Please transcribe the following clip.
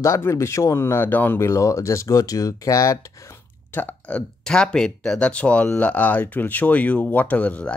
That will be shown down below. Just go to cat, tap it. That's all. It will show you whatever.